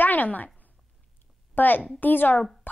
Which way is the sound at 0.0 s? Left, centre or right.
Left.